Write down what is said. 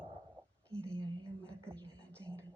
கீரைகள் மரக்கறிகள் எல்லாம் செய்கிறேன்.